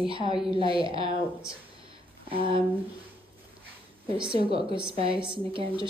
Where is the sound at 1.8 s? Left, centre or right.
Right.